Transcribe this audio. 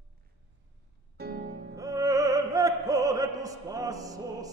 El eco de tus pasos.